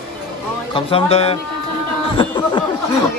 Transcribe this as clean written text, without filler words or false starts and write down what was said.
감사합니다.